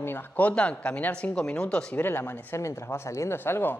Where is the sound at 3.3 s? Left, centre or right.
Left.